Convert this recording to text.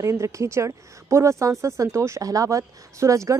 नरेंद्र खींचड़, पूर्व सांसद संतोष अहलावत, सूरजगढ़।